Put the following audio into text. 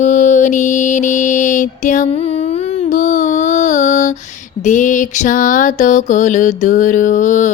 నీ నిత్యంబు దీక్షతో కొలుదురు.